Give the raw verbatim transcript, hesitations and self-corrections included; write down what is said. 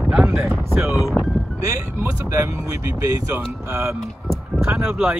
Down there. So they, most of them will be based on um, kind of like.